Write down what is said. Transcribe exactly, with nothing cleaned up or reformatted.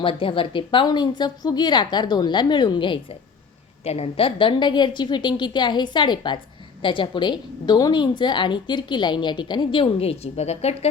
मध्यावरती पाऊण इंच फुगीर आकार दोनला मिळून घ्यायचा आहे. त्यानंतर दंडघेरची फिटिंग किती आहे? साडेपाच. त्याच्यापुढे दोन इंच आणि तिरकी लाईन या ठिकाणी देऊन घ्यायची. बघा, कट.